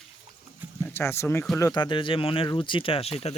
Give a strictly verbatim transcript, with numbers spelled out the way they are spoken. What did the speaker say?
চা শ্রমিক হলেও তাদের যে মনের রুচিটা সেটা।